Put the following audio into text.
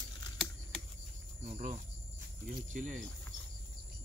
Don Ro, ¿y ese chile?